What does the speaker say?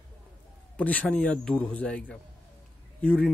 परेशानियां दूर हो जाएगा। यूरिन।